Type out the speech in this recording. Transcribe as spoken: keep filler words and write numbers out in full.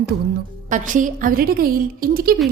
തോന്നുന്നു. പക്ഷേ അവരുടെ കയ്യിൽ ഇന്ത്യക്ക്.